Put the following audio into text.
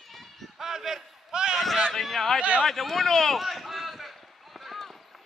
Hai, Albert! Hai, Albert! Haide, haide, haide, 1!